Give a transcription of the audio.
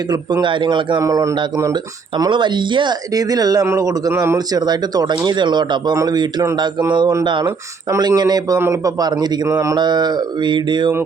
ക്ലിപ്പും കാര്യങ്ങളൊക്കെ നമ്മൾ ഉണ്ടാക്കുന്നുണ്ട്. നമ്മൾ വലിയ രീതിയിലല്ല നമ്മൾ കൊടുക്കുന്നത്, നമ്മൾ ചെറുതായിട്ട് തുടങ്ങിയതേ ഉള്ളൂ കേട്ടോ. അപ്പോൾ നമ്മൾ വീട്ടിലുണ്ടാക്കുന്നത് കൊണ്ടാണ് നമ്മളിങ്ങനെ ഇപ്പോൾ പറഞ്ഞിരിക്കുന്നത്. നമ്മുടെ വീഡിയോയും.